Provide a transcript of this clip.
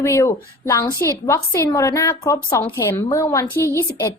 วิว หลังฉีดวัคซีนโมเดอร์นาครบ 2 เข็มเมื่อวันที่ 21